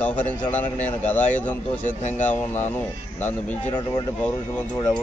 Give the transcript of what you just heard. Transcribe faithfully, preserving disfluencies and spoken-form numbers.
సంహరించడానికి నేను గదాయుధంతో సిద్ధంగా ఉన్నాను. నన్ను మించినటువంటి పౌరుషవంతుడు ఎవడు?